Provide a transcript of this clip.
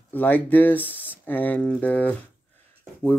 Like this, and we